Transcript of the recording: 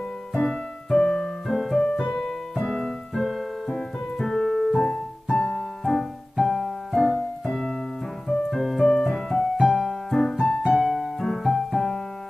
(no speech)